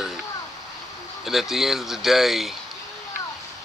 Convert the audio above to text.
And at the end of the day,